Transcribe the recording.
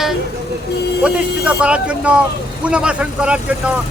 প্রতিষ্ঠিত করার জন্য, পুনর্বাসন করার জন্য।